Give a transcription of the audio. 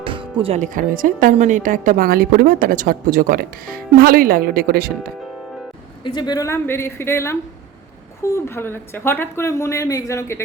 পূজা লেখা রয়েছে, তার মানে এটা একটা বাঙালি পরিবার, তারা ছট পুজো করেন। ভালোই লাগলো ডেকোরেশনটা। এই যে বেরোলাম, বেরিয়ে ফিরে এলাম, খুব ভালো লাগছে। হঠাৎ করে মনের মেঘ যেন কেটে।